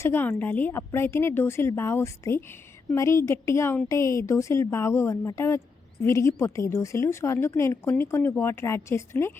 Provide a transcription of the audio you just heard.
ఉండాలి, అప్పుడైతేనే దోశలు బాగా వస్తాయి. మరీ గట్టిగా ఉంటే దోశలు బాగోవు అనమాట, విరిగిపోతాయి దోశలు. సో అందుకు నేను కొన్ని కొన్ని వాటర్ యాడ్ చేస్తూనే.